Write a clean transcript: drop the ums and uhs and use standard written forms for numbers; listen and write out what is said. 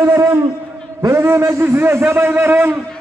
Adaylarım, belediye meclis üyesi adaylarım,